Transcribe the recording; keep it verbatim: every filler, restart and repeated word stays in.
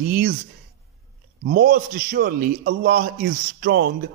Most surely Allah is strong,